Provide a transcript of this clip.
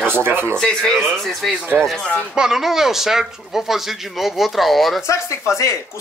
Vocês fez um negócio assim? Mano, não deu certo. Eu vou fazer de novo outra hora. Sabe o que você tem que fazer?